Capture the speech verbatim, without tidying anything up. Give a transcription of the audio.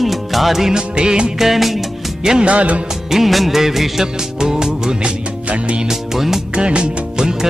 കാതിനു തേൻകനി, എന്നാലും ഇന്നെന്റെ വിഷപ്പൂവു നീ കണ്ണിനു പൊൻകണി പൊൻകണി.